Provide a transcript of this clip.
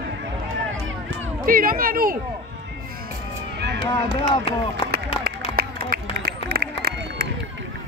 Tira Manu! Ah, bravo!